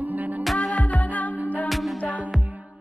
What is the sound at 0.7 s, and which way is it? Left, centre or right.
Music, left.